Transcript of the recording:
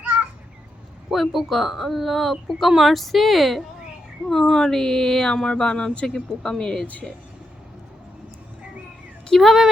কই পোকা? আল্লাহ, পোকা মারছে। আরে আমার বানামচাকে পোকা মেরেছে। কিভাবে?